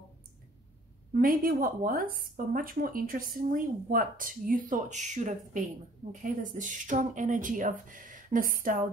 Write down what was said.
Maybe what was, but much more interestingly, what you thought should have been. Okay, there's this strong energy of nostalgia.